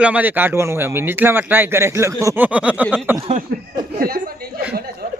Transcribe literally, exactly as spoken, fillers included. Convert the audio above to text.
નીચલામાંથી કાઢવાનું છે, અમે નીચલામાં ટ્રાય કરે એટલે.